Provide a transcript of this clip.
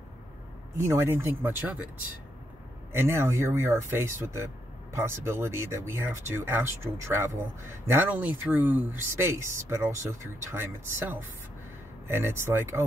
You know, I didn't think much of it. And now here we are faced with the possibility that we have to astral travel not only through space, but also through time itself. And it's like, oh,